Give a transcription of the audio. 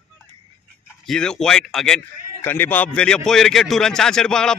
இது white again. கண்டிப்பா வெளியே போயிருக்கே. 2 ரன் சான்ஸ் எடுப்பாங்களா?